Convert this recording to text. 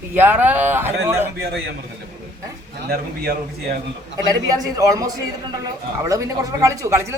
PR. എല്ലാവർക്കും PR ചെയ്യാൻ പറഞ്ഞല്ലേ? എല്ലാവർക്കും PR work ചെയ്യാറുണ്ടല്ലോ. എല്ലാവരും PR ചെയ്ത് ഓൾമോസ്റ്റ് ചെയ്തിട്ടുണ്ടല്ലോ. അവള് പിന്നെ കുറച്ചുകൂടെ കളിച്ചു. കളിച്ചില്ല.